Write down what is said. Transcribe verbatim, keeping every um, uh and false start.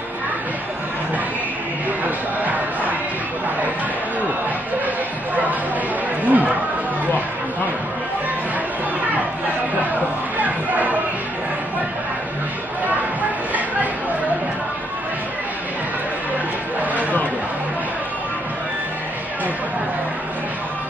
嗯，哇，很烫。